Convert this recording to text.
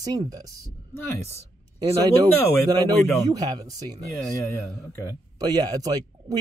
Seen this. Nice. And so I know it, I know you haven't seen this. Yeah. Okay. But yeah, it's like